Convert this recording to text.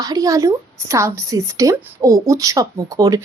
পাহাড়ি আলো, sound system ও উৎসব মুখর।